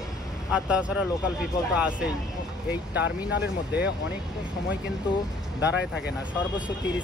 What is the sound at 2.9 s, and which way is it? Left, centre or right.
Speech, left.